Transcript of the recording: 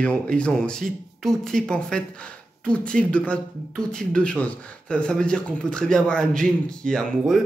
Ils ont aussi tout type en fait, tout type de choses. Ça veut dire qu'on peut très bien avoir un djinn qui est amoureux.